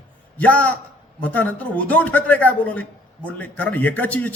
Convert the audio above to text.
या मतानंतर उद्धव ठाकरे काय बोलले? कारण एकाची.